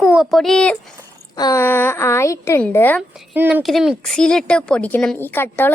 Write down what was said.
കൂവപ്പൊടി ആയിട്ടുണ്ട്. ഇനി നമുക്കിത് മിക്സിയിലിട്ട് പൊടിക്കണം. ഈ കട്ടകൾ.